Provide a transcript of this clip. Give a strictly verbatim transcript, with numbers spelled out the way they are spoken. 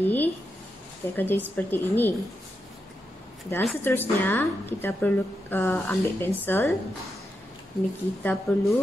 Dia akan jadi seperti ini. Dan seterusnya kita perlu uh, ambil pensel. Ini kita perlu.